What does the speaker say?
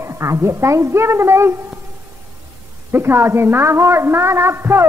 I get things given to me. Because in my heart and mind, I've